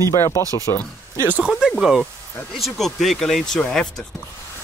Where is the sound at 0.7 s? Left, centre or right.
Left.